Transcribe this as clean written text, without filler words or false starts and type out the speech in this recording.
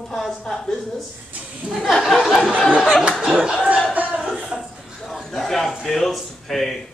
Pa's hot business. You got bills to pay.